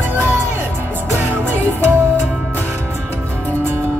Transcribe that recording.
Land is where we fall.